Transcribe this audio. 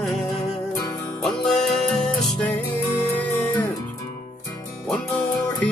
One last stand, one more.